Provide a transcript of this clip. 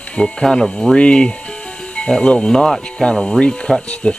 will kind of that little notch kind of recuts the